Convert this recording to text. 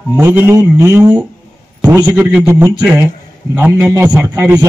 ಮೊದಲು ನೀವು ಪೋಷಕರಿಗಿಂತ ಮುಂಚೆ ನಮ್ಮ ನಮ್ಮ ಸರ್ಕಾರಿ.